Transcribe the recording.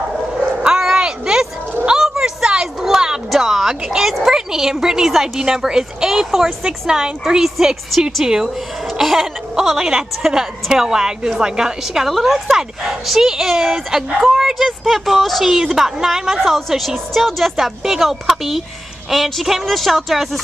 All right, this oversized lap dog is Brittany, and Brittany's ID number is A4693622. And oh, look at that, that tail wagged. It's like she got a little excited. She is a gorgeous pit bull. She is about 9 months old, so she's still just a big old puppy. And she came to the shelter as a